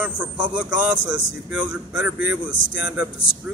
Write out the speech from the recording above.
For public office, you better be able to stand up to scrutiny.